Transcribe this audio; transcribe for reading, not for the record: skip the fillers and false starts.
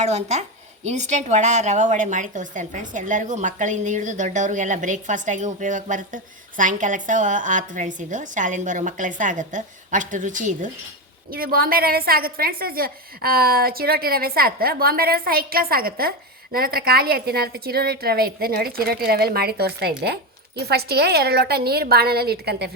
ಮಾಡುವಂಥ ಇನ್ಸ್ಟೆಂಟ್ ವಡ, ರವೆ ವಡೆ ಮಾಡಿ ತೋರಿಸ್ತೇನೆ ಫ್ರೆಂಡ್ಸ್. ಎಲ್ಲರಿಗೂ ಮಕ್ಕಳಿಂದ ಹಿಡಿದು ದೊಡ್ಡವ್ರಿಗೆಲ್ಲ ಬ್ರೇಕ್ಫಾಸ್ಟಾಗಿ ಉಪಯೋಗಕ್ಕೆ ಬರುತ್ತೆ. ಸಾಯಂಕಾಲಕ್ಕೆ ಸಹ ಆತು ಫ್ರೆಂಡ್ಸ್. ಇದು ಶಾಲೆಯಿಂದ ಬರೋ ಮಕ್ಕಳಿಗೆ ಸಹ ಆಗುತ್ತೆ, ಅಷ್ಟು ರುಚಿ ಇದು. ಇದು ಬಾಂಬೆ ರವೆ ಸಹ ಆಗುತ್ತೆ ಫ್ರೆಂಡ್ಸ್, ಚಿರೋಟಿ ರವೆ ಸಹ ಆತು. ಬಾಂಬೆ ರವೆ ಸಹ ಹೈ ಕ್ಲಾಸ್ ಆಗುತ್ತೆ. ನನ್ನ ಹತ್ರ ಖಾಲಿ ಆಯ್ತು, ನನ್ನ ಹತ್ರ ಚಿರೋಟಿ ರವೆ ಇತ್ತು ನೋಡಿ, ಚಿರೋಟಿ ರವೆಲಿ ಮಾಡಿ ತೋರಿಸ್ತಾ ಇದ್ದೆ. ಈ ಫಸ್ಟಿಗೆ 2 ಲೋಟ ನೀರು ಬಾಣಲಲ್ಲಿ ಇಟ್ಕೊಂತೆ.